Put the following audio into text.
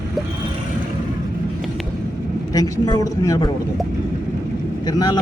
Tension పడకూడదు, కంగారు పడకూడదు. తిరునాళ్ళ.